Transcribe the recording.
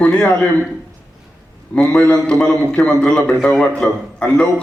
कुणी आले मुंबईला आणि तुम्हाला मुख्यमंत्र्याला भेटावं वाटलं आणि लवकर.